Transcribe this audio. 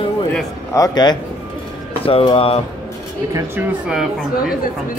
Yes. Okay. So You can choose from.